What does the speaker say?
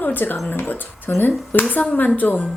놀지가 않는 거죠. 저는 의상만 좀.